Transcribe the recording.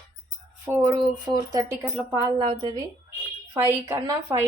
4, 4:30కి అట్లా పాలు తాగుతుంది. 5 కన్నా 5.